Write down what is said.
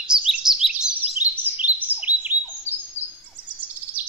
(no speech)